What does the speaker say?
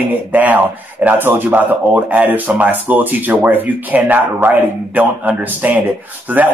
It down. And I told you about the old adage from my school teacher where if you cannot write it, you don't understand it. So that